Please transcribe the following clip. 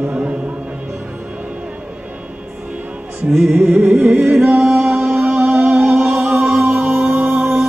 Shri Ram.